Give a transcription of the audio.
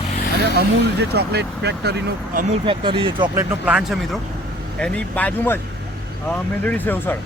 અને અમૂલ જે chocolate ફેક્ટરીનું, Amul factory જે ચોકલેટનો પ્લાન્ટ છે મિત્રો, એની બાજુમાં જ મેંદરડી સેવસળ.